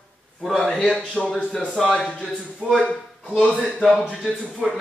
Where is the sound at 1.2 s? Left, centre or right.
Left.